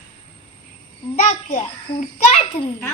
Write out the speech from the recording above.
ഇതാക്കുക, കുടിക്കാൻ പറ്റുന്നില്ല.